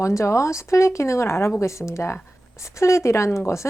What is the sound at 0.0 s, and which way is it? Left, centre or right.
A woman's voice, left.